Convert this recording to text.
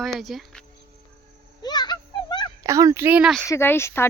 হয়ে আছে। এখন ট্রেন আসছে গাইস, তার।